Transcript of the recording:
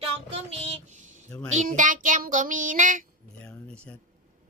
TikTok ก็มี ดูใหม่ อินสตาแกรมก็มีนะ เดี๋ยวมันไม่ชัด